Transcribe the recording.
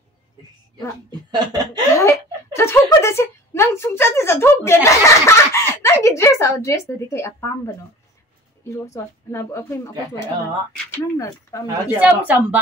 ꯍꯣꯏ, ꯆꯠꯊꯣꯛꯄꯗꯁꯦ ꯅꯪ ꯁꯨꯡꯆꯠꯇꯤ ꯆꯠꯊꯣꯛꯇꯦ꯫ ꯅꯪꯒꯤ ꯗ꯭ꯔꯦꯁꯇꯗꯤ ꯀꯩ ꯑꯄꯥꯝꯕꯅꯣ? ꯏꯔꯣ ꯆꯣ, ꯑꯩꯈꯣꯏ ꯆꯣ, ꯅꯪꯅ ꯄꯥꯝꯕ꯫ ꯏꯆꯝ ꯆꯝꯕ꯫